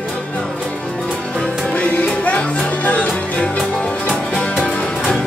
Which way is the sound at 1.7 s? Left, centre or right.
Left.